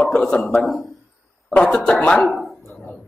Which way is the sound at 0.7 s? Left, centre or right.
Centre.